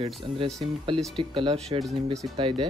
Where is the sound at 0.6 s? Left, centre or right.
Centre.